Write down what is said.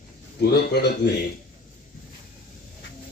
पुरं पडत नाही.